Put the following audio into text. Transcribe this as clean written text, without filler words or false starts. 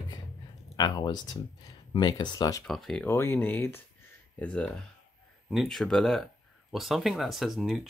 Hours to make a slush puppy. All you need is a NutriBullet or something that says